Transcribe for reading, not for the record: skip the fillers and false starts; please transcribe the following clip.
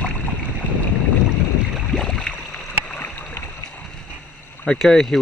Okay, here